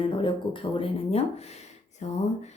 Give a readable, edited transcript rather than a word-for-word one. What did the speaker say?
어렵고 겨울에는요. 그래서.